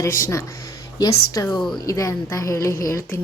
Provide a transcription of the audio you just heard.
ಅರಿಶಿನ ಎಷ್ಟು ಇದೆ ಅಂತ ಹೇಳಿ ಹೇಳ್ತೀನಿ.